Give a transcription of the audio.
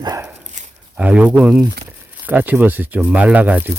아, 요건 까치버섯이 좀 말라가지고.